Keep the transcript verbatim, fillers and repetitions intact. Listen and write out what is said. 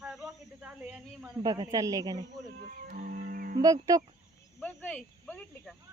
रॉकेटच आलंय आणि विमानाचं आलंय. बघा चाललंय का नाही. बोलत बस. बघ तो. बघ गई, बघितली का?